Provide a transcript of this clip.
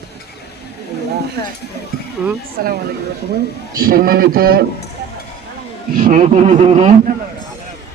সম্মানিত সহকর্মীবৃন্দ।